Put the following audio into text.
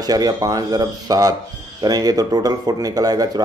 5 ज़रब 7 करेंगे तो total foot निकल आएगा।